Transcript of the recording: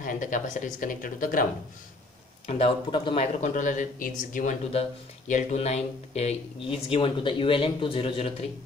And the capacitor is connected to the ground. And the output of the microcontroller is given to the L29 is given to the ULN 2003.